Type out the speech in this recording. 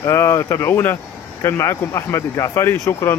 تابعونا. كان معاكم أحمد الجعفري، شكرا.